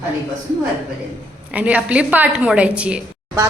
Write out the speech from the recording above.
खालीपासून वरपर्यंत. आणि आपली पाठ मोडायची आहे.